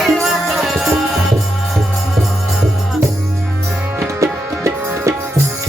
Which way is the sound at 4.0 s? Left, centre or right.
Right.